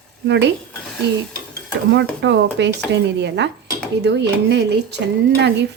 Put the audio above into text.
ನೋಡಿ, ಈ tomato paste ಏನಿದೆಯಲ್ಲ, ಇದು ಎಣ್ಣೆಯಲ್ಲಿ ಚೆನ್ನಾಗಿ.